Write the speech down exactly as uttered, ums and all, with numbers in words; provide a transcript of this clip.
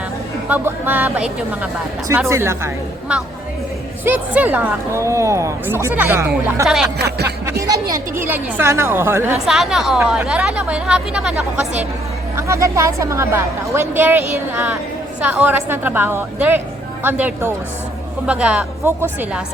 Mab- mabait yung mga bata. Marunong- Sweet sila, Kai. Ma- sweet sila. Oo. Gusto ko sila itulak. Chareng. Tigilan yan, tigilan yan. Sana all. Ah, sana all. Pero alam mo yun, happy naman ako kasi ang kagandahan sa mga bata, when they're in, ah, sa oras ng trabaho, they're on their toes. Kumbaga, focus sila.